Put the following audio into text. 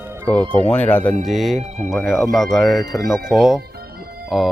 그 공원이라든지 공원에 음악을 틀어놓고.